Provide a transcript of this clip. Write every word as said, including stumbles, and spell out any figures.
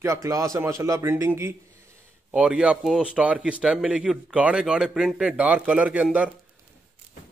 क्या क्लास है माशाल्लाह प्रिंटिंग की। और ये आपको स्टार की स्टैम्प मिलेगी, गाढ़े गाढ़े प्रिंट है डार्क कलर के अंदर।